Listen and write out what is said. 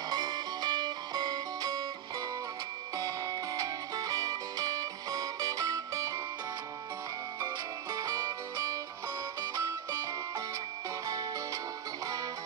(no speech)